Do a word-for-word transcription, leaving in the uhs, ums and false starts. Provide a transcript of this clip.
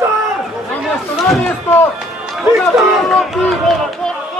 Na miesto, na miesto! Viktor!